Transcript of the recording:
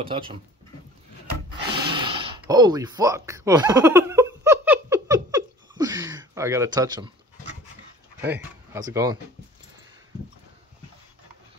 Touch him. Holy fuck. I gotta touch him. Hey, how's it going?